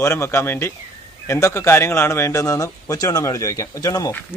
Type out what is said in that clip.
തോരൻ വെക്കാൻ വേണ്ടി എന്തൊക്കെ കാര്യങ്ങളാണ് വേണ്ടതെന്ന് കൊച്ചുണ്ണമ്മയോട് ചോദിക്കാം. കൊച്ചുണ്ണമ്മോ,